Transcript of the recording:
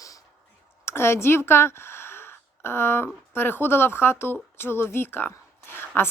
Дівка переходила в хату чоловіка. А